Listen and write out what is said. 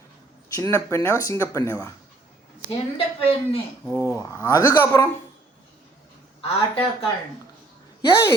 சின்ன பெண்ணேவா சிங்கப்பெண்ணேவா? சின்ன பெண்ணு. ஓ, அதுக்கப்புறம்? ஆட்டோக்காரன். ஏய்.